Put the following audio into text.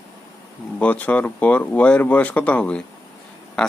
বছর পর ওয়াই এর বয়স কত হবে?